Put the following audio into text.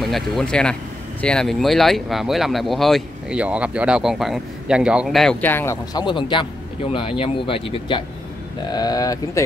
Mình là chủ con xe này. Xe này mình mới lấy và mới làm lại bộ hơi. Cái vỏ gặp vỏ đầu còn khoảng dàn vỏ còn đều trang là khoảng 60%. Nói chung là anh em mua về chỉ việc chạy để kiếm tiền.